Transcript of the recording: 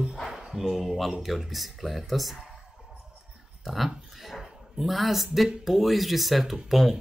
no aluguel de bicicletas, tá? Mas depois de certo ponto,